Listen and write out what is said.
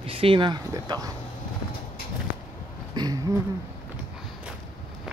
Piscina, de todo.